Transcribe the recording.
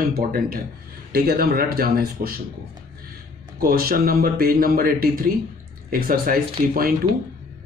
Important है, ठीक है, एकदम रट जाना इस क्वेश्चन को। Question number page number 83, exercise 3.2।